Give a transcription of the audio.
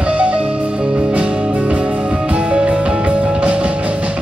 (no speech)